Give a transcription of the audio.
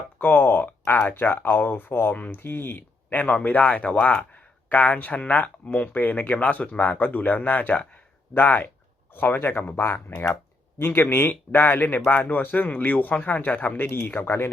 ก็อาจจะเอาฟอร์มที่แน่นอนไม่ได้ แต่ว่าการชนะมงเปในเกมล่าสุดมาก็ดูแล้วน่าจะได้ความมั่นใจกลับมาบ้างนะครับ ยิ่งเกมนี้ได้เล่นในบ้านด้วย ซึ่งริวค่อนข้างจะทำได้ดีกับการเล่น